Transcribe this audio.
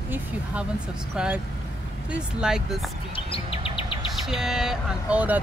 If you haven't subscribed, please like this video, share and all that.